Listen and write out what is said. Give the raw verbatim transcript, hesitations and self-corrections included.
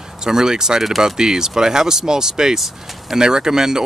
So I'm really excited about these, but I have a small space and they recommend